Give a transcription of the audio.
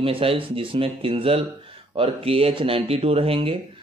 Missiles, जिसमें किंजल और KH-92 रहेंगे।